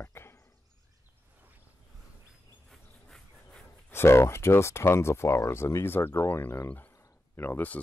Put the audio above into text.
So just tons of flowers, and these are growing in, you know, this is